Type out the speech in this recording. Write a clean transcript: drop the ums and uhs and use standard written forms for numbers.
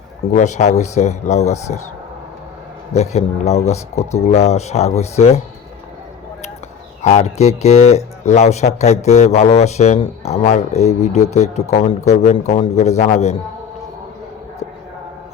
গুলা শাক হয়েছে লাউ গাছের। দেখেন লাউ গাছ কতগুলা শাক হয়েছে। আর কে কে লাউ শাক খাইতে ভালোবাসেন আমার এই ভিডিওতে একটু কমেন্ট করবেন, কমেন্ট করে জানাবেন।